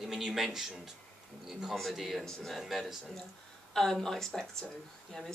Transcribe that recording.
I mean, you mentioned comedy and medicine. Yeah. I expect so. Yeah, I mean,